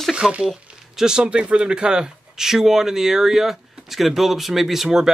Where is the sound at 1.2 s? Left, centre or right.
Centre.